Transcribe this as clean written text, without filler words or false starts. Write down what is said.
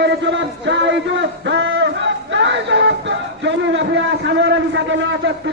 জবাব চাই, জবাব দাও। জমি মাফিয়া সানোয়ার আলী শাহকে না।